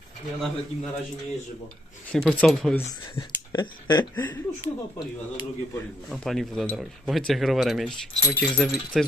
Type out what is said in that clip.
Ja nawet nim na razie nie jeżdżę, bo... Bo co, bo jest... No szkoda paliwa, za drogie paliwo. No paliwo za drogie. Wojciech rowerem jeździ. Wojciech chce.